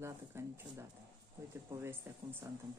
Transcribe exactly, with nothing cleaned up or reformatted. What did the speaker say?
Ca niciodată. Uite povestea cum s-a întâmplat.